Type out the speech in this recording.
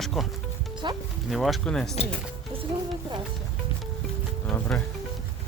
Важко? Що? Не важко нести? Ні, з голови краще. Добре.